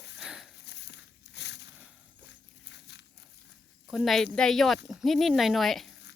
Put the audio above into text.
คนไหนได้ยอดนิดๆหน่อยๆ